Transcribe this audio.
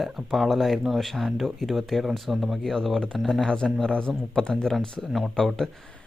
പാളലായിരുന്നു Shando 27 runs സ്വന്തമാക്കി. അതുപോലെ തന്നെ ഹസൻ മിറാസും 35 runs not out.